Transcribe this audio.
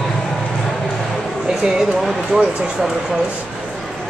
AKA the one with the door that takes forever to close.